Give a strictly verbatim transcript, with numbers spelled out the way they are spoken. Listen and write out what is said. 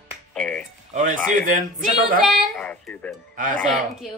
Eh. All right, see you then. See you Ushatoka? then. Ah, see you then. Okay, Haya, sawa. okay.